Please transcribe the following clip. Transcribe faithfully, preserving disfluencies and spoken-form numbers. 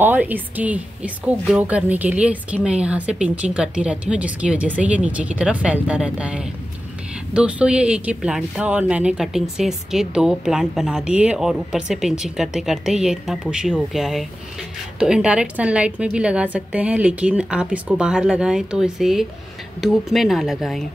और इसकी इसको ग्रो करने के लिए इसकी मैं यहाँ से पिंचिंग करती रहती हूँ, जिसकी वजह से ये नीचे की तरफ फैलता रहता है। दोस्तों ये एक ही प्लांट था और मैंने कटिंग से इसके दो प्लांट बना दिए और ऊपर से पिंचिंग करते करते ये इतना पुशी हो गया है। तो इनडायरेक्ट सनलाइट में भी लगा सकते हैं, लेकिन आप इसको बाहर लगाएं तो इसे धूप में ना लगाएं।